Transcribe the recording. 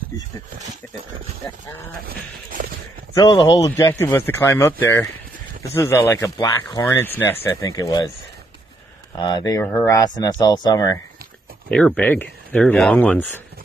So the whole objective was to climb up there. This is like a black hornet's nest, I think it was. They were harassing us all summer. They were big. They were long ones.